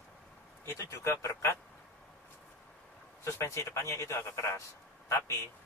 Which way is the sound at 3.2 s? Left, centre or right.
Left.